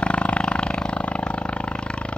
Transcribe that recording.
(no speech)